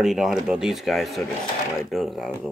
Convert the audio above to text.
Already know how to build these guys, so just slide those out of the